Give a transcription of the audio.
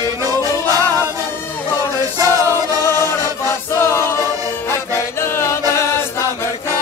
Nublado, ora chove, ora faz sol, a calhada está marcada.